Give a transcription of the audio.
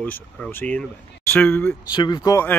I'll see you in a bit. So we've got